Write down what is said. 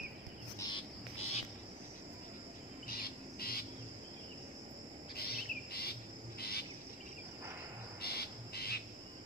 (no speech)